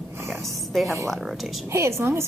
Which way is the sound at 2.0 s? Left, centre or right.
Right.